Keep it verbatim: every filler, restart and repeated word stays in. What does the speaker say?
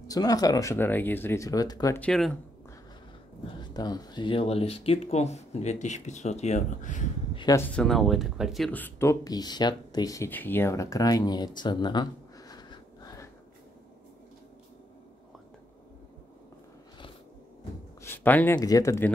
Цена хорошая, дорогие зрители, у этой квартиры. Там сделали скидку две тысячи пятьсот евро. Сейчас цена у этой квартиры сто пятьдесят тысяч евро. Крайняя цена. Вот. Спальня где-то двенадцать.